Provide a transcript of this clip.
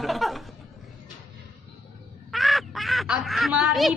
აქ.